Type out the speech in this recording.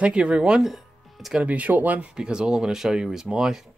Thank you, everyone. It's going to be a short one because all I'm going to show you is my